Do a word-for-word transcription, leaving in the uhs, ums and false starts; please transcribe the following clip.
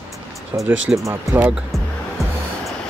So I just slipped my plug.